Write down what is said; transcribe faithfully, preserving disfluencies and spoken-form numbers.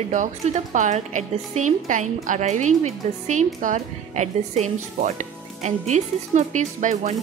Dogs to the park at the same time, arriving with the same car at the same spot. And this is noticed by one.